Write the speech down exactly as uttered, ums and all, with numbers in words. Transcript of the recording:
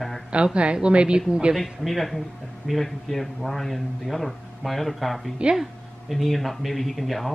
Okay. Well, maybe you can give. I think maybe I can maybe I can give Ryan the other my other copy. Yeah. And he and maybe he can get.